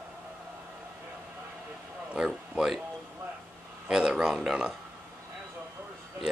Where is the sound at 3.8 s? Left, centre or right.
Centre.